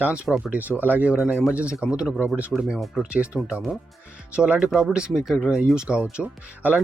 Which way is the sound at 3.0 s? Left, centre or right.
Right.